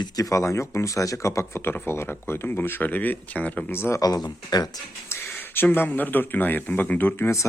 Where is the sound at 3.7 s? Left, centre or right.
Left.